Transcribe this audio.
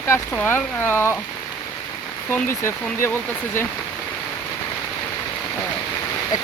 Customer phone দিছে, phone দিয়ে বলতেছে যে।